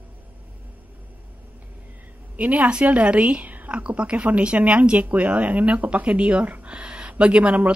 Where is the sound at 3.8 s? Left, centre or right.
Right.